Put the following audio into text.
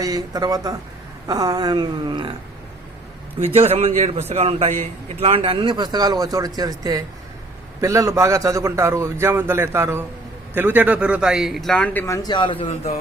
తర్వాత విద్యకు సంబంధించిన పుస్తకాలు ఉంటాయి. ఇట్లాంటి అన్ని పుస్తకాలు ఒక చోట చేరిస్తే పిల్లలు బాగా చదువుకుంటారు, విద్యావంతులు అవుతారు, తెలివితేటలు పెరుగుతాయి. ఇట్లాంటి మంచి ఆలోచనలతో.